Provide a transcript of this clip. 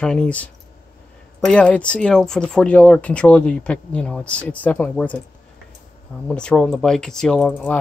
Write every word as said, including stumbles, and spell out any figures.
Chinese. But yeah, it's, you know, for the forty dollar controller that you pick, you know, it's it's definitely worth it. I'm gonna throw on the bike and see how long it lasts.